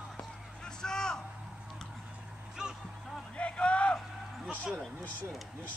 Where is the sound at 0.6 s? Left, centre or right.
Centre.